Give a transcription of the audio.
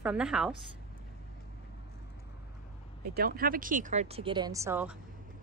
From the house. I don't have a key card to get in, so